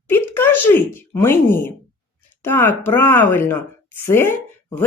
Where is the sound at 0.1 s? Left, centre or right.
Centre.